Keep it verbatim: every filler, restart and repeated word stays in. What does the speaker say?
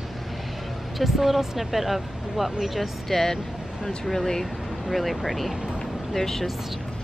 Just a little snippet of what we just did. It's really, really pretty. There's just